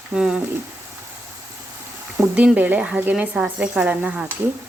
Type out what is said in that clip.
ಉದ್ದಿನಬೇಳೆ ಹಾಗೆಯೇ ಸಾಸಿವೆ ಕಾಳನ್ನು ಹಾಕಿ.